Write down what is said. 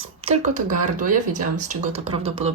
Tylko to gardło, ja wiedziałam, z czego to prawdopodobnie.